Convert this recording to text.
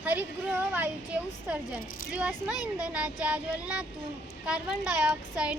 हरितगृह वायूचे उत्सर्जन. जीवाश्म इंधनाच्या ज्वलनातून कार्बन डायऑक्साईड.